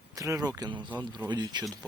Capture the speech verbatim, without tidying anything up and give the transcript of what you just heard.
Три роки назад, вроде, чи два.